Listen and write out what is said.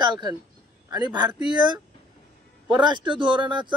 कालखंड आणि भारतीय परराष्ट्र धोरणाचा.